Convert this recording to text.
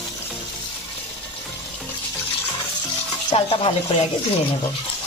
চালটা ভালো করে আগে ধুয়ে নেব।